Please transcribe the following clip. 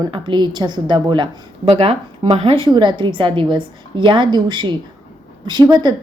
आपली इच्छासुद्धा बोला. बघा, महाशिवरात्रीचा दिवस, या दिवशी शिवतत्व.